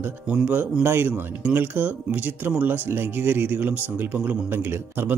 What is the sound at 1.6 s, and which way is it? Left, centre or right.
Speech, right.